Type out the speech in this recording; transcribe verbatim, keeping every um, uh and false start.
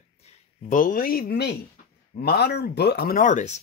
Believe me, modern book, I'm an artist.